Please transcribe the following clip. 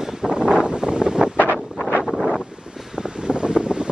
(no speech)